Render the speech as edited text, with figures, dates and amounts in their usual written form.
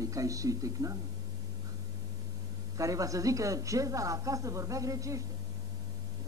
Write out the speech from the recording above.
Kai sy teknan. Care va să zică Cezar acasă vorbea grecește.